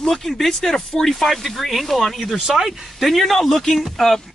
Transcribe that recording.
Looking basically at a 45-degree angle on either side, then you're not looking